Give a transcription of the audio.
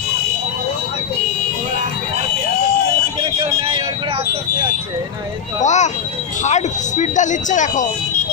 বাহ, হার্ড স্পিডটা নিচ্ছে দেখো।